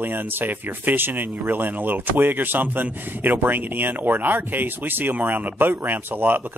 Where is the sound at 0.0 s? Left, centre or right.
Right.